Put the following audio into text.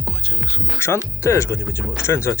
Kładziemy sobie chrzan, też go nie będziemy oszczędzać.